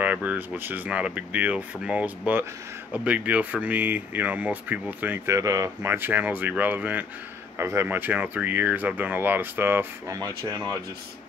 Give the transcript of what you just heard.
Which is not a big deal for most, but a big deal for me. You know, most people think that my channel is irrelevant. I've had my channel 3 years. I've done a lot of stuff on my channel. I just